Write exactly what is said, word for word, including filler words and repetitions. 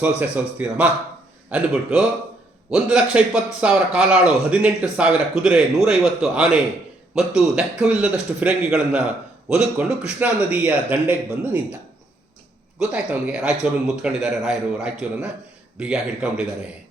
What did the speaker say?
ಸೋಲ್ಸೆ ಸೋಲ್ಸ್ತೀರಮ್ಮ ಅಂದ್ಬಿಟ್ಟು ಒಂದು ಲಕ್ಷ ಇಪ್ಪತ್ತು ಸಾವಿರ ಕಾಲಾಳು, ಹದಿನೆಂಟು ಸಾವಿರ ಕುದುರೆ, ನೂರೈವತ್ತು ಆನೆ ಮತ್ತು ಲೆಕ್ಕವಿಲ್ಲದಷ್ಟು ಫಿರಂಗಿಗಳನ್ನು ಒದಕ್ಕೊಂಡು ಕೃಷ್ಣಾ ನದಿಯ ದಂಡೆಗೆ ಬಂದು ನಿಂತ. ಗೊತ್ತಾಯ್ತು ಅವನಿಗೆ, ರಾಯಚೂರನ್ನು ಮುತ್ಕೊಂಡಿದ್ದಾರೆ ರಾಯರು, ರಾಯಚೂರನ್ನು ಬಿಗಿಯಾಗಿ ಹಿಡ್ಕೊಂಡಿದ್ದಾರೆ.